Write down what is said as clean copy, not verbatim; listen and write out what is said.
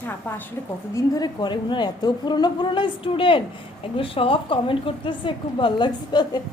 আপা আসলে কতদিন ধরে করে, ওনার এত পুরনো পুরনো স্টুডেন্ট, এগুলো সব কমেন্ট করতেছে, খুব ভালো লাগছে।